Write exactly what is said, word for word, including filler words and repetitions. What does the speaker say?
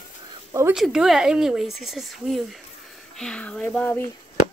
Why would you do that anyways? This is weird. Yeah, right, Bobby?